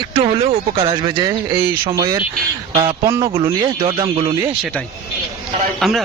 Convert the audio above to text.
একটু হলেও উপকার আসবে যে এই সময়ের পণ্যগুলো নিয়ে, দরদামগুলো নিয়ে। সেটাই আমরা।